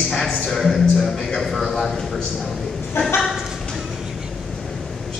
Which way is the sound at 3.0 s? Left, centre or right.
Left.